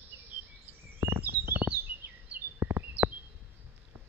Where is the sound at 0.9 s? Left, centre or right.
Right.